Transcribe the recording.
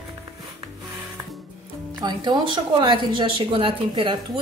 Ó, então o chocolate ele já chegou na temperatura.